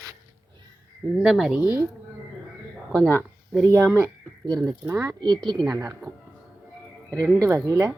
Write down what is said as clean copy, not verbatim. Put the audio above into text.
இந்த மாதிரி கொஞ்சம் விரியாமல் இருந்துச்சுன்னா இட்லிக்கு நல்லாயிருக்கும். ரெண்டு வகையில்.